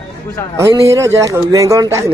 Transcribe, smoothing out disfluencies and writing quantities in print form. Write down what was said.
અહીં નહીં રો, જરાક વેંગણ ટાક.